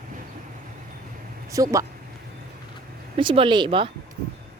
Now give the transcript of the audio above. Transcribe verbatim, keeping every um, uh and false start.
สุกบ่ มันสิบ่เละบ่?